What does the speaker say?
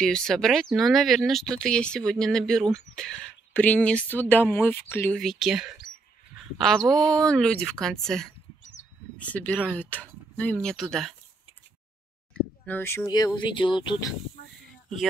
Собрать, но, наверное, что-то я сегодня наберу. Принесу домой в клювике. А вон люди в конце собирают. Ну и мне туда. Ну, в общем, я увидела тут.